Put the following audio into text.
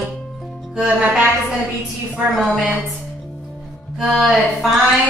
Good, my back is gonna be to you for a moment. Good, find